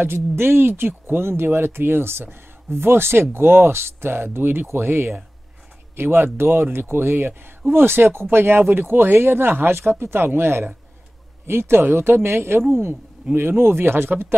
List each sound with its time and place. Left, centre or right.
0.0 s speech: right